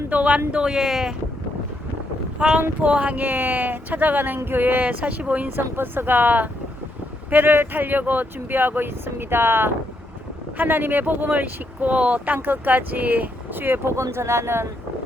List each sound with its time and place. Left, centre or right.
0.1 s speech: right
2.6 s speech: right
3.2 s speech: right
4.9 s speech: right
5.5 s speech: right
13.9 s speech: right